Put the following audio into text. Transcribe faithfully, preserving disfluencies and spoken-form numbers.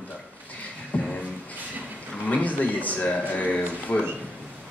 Мені здається, в